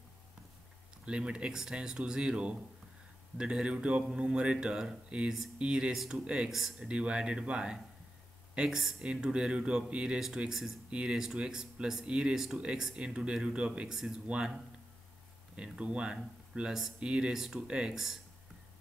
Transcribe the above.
Limit x tends to 0, the derivative of numerator is e raised to x divided by x into derivative of e raised to x is e raised to x plus e raised to x into derivative of x is 1 into 1 plus e raised to x.